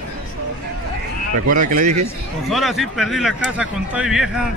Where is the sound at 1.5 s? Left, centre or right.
Right.